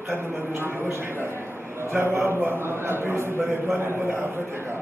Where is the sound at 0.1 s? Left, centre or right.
Right.